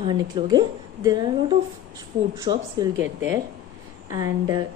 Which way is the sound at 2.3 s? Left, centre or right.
Centre.